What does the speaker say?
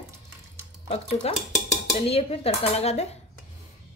पक चुका। चलिए फिर तड़का लगा दे।